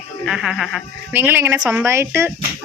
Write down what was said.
ആഹാ ഹാ ഹാ. നിങ്ങളെങ്ങനെ സ്വന്തമായിട്ട്?